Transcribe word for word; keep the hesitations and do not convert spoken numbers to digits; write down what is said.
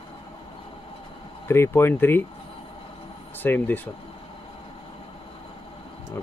three point three, same this one.